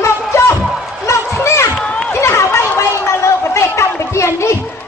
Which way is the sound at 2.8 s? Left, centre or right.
Left.